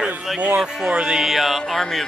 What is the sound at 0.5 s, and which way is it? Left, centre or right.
Music, centre.